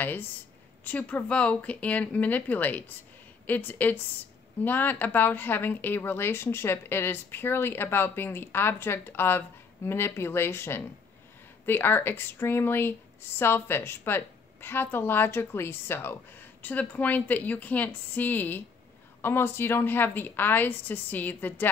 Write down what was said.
To provoke and manipulate. It's not about having a relationship. It is purely about being the object of manipulation. They are extremely selfish, but pathologically so, to the point that you can't see, almost you don't have the eyes to see the